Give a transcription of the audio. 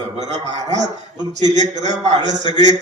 बरं महाराज, तुमचे लेकर बाळ सगळे.